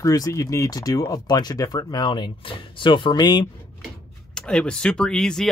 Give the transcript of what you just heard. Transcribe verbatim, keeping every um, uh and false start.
Screws that you'd need to do a bunch of different mounting. So for me, it was super easy.